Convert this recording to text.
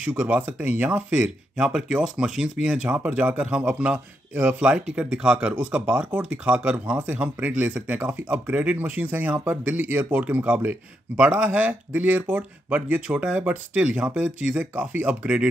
Issue करवा सकते हैं, या फिर यहाँ पर कियोस्क मशीन्स भी हैं जहाँ पर जाकर हम अपना फ़्लाइट टिकट दिखाकर, उसका बारकोड दिखाकर वहाँ से हम प्रिंट ले सकते हैं। काफ़ी अपग्रेडेड मशीन्स हैं यहाँ पर दिल्ली एयरपोर्ट के मुकाबले। बड़ा है दिल्ली एयरपोर्ट बट ये छोटा है, बट स्टिल यहाँ पे चीज़ें काफ़ी अपग्रेडेड।